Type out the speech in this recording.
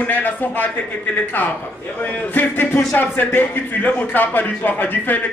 Neela so gate ke tle letlapa. 50 push-ups a day, ke tswile botlapa, dintwa ga di fele.